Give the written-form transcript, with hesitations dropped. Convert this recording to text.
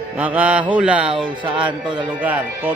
Makahula o saan to na lugar.